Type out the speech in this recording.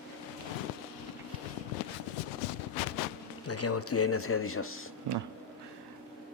নাকি আবার তুই এনে ছেড়ে দিছস? না।